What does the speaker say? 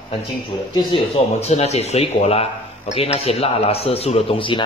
很清楚的，就是有时候我们吃那些水果啦，OK，那些辣啦、色素的东西呢。